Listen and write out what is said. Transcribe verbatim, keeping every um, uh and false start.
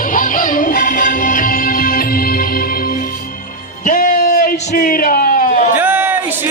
Jai Shriram. Jai Shri.